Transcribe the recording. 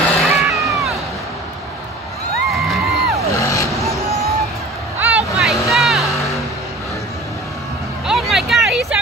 Oh my God! Oh my God, he's